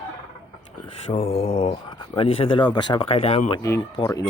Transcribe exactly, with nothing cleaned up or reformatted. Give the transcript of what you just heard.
So, alin sa dalawa, basta kailangan maging four in.